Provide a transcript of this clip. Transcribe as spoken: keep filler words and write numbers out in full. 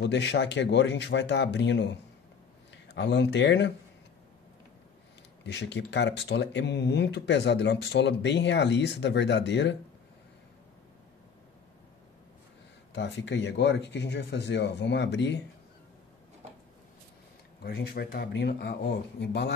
Vou deixar aqui agora, a gente vai tá abrindo a lanterna. Deixa aqui, cara, a pistola é muito pesada, ela é uma pistola bem realista da verdadeira. Tá, fica aí. Agora, o que que a gente vai fazer, ó? Vamos abrir. Agora a gente vai tá abrindo a, ó, embalagem.